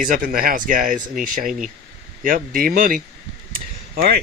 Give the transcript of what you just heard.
He's up in the house, guys, and he's shiny. Yep, D-Money. All right.